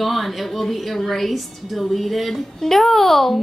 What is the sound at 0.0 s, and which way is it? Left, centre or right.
A woman's voice, centre.